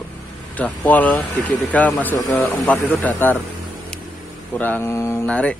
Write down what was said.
Udah pol gigi 3 masuk ke 4 itu datar, kurang narik.